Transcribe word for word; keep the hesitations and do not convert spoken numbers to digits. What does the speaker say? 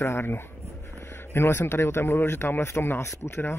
Elektrárnu. Minule jsem tady o tom mluvil, že tamhle v tom náspu teda.